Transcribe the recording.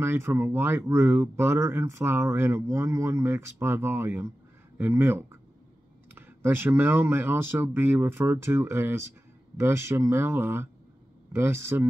Made from a white roux, butter and flour in a 1:1 mix by volume, and milk. Bechamel may also be referred to as besciamella,